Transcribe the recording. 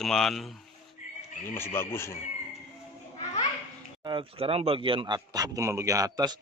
Teman, ini masih bagus nih. Sekarang bagian atap, teman, bagian atas.